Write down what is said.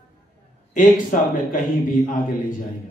एक साल में कहीं भी आगे ले जाएगा।